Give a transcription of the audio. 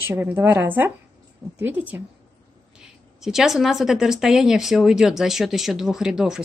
Два раза. Вот видите? Сейчас у нас вот это расстояние все уйдет за счет еще двух рядов.